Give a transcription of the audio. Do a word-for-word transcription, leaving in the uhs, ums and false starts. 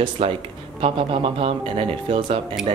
Just like pump, pump, pump, pump, pump, and then it fills up, and then